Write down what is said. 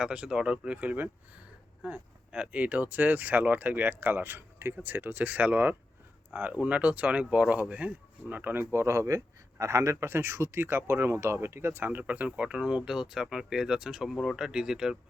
সাথে সাথে অর্ডার করে ফেলবেন। হ্যাঁ, আর এইটা হচ্ছে সালোয়ার থাকবে এক কালার, ঠিক আছে? এটা হচ্ছে সালোয়ার। আর ওড়নাটা হচ্ছে অনেক বড় হবে। হ্যাঁ, ওড়নাটা অনেক বড় হবে আর 100% সুতি কাপড়ের মধ্যে হবে, ঠিক আছে? 100% কটনের মধ্যে হচ্ছে আপনার পেয়ে যাচ্ছেন সম্পূর্ণটা ডিজিটাল।